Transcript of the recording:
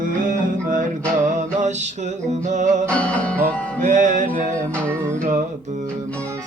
Merdan aşkına, hak vere muradımız.